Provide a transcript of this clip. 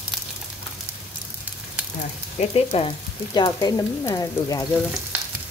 Rồi, kế tiếp là cứ cho cái nấm đùi gà vô luôn.